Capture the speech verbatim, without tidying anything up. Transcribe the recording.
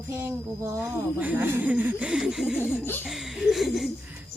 แพงกูบ่เพิ่นว่า